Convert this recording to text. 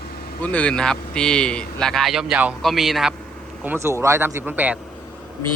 รุ่นอื่นนะครับที่ราคาย่อมเยาก็มีนะครับโคมัสุ130 8มี